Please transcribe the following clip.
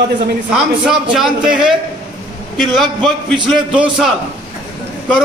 हम सब जानते हैं कि लगभग पिछले 2 साल।